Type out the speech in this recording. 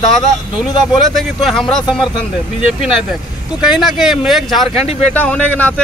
दादा ढुलू दा बोले थे कि तो हमरा समर्थन दे, बीजेपी नहीं दे। तो कहीं ना कहीं मैं एक झारखंडी बेटा होने के नाते।